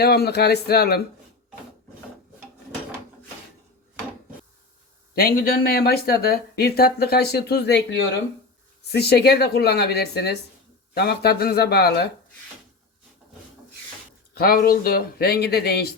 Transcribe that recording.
Devamlı karıştıralım. Rengi dönmeye başladı. Bir tatlı kaşığı tuz da ekliyorum. Siz şeker de kullanabilirsiniz. Damak tadınıza bağlı. Kavruldu. Rengi de değişti.